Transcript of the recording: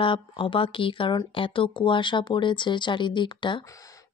অবাকই, কারণ এত কুয়াশা পড়েছে চারিদিকটা।